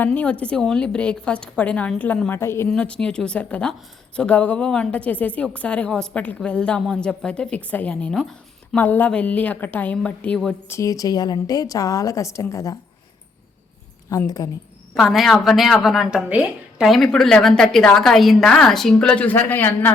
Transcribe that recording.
అన్నీ వచ్చేసి ఓన్లీ బ్రేక్ఫాస్ట్కి పడిన అంట్లు అనమాట. ఎన్ని వచ్చినాయో చూసారు కదా. సో గబగబా వంట చేసేసి ఒకసారి హాస్పిటల్కి వెళ్దాము అని చెప్పి అయితే ఫిక్స్ అయ్యా నేను. మళ్ళీ వెళ్ళి అక్కడ టైం బట్టి వచ్చి చేయాలంటే చాలా కష్టం కదా, అందుకని. పని అవ్వనే అవ్వనంటుంది. టైం ఇప్పుడు 11:30 దాకా అయ్యిందా. షింకులో చూసారుగా అన్న.